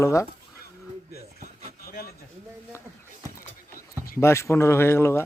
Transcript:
গা। 22-15 হয়ে গেল গা।